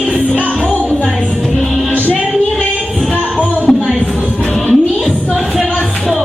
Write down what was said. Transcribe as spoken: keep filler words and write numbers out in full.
Київська область, Чернівецька область, місто Севастополь.